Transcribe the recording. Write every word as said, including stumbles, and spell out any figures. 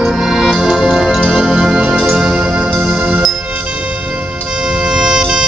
(no speech)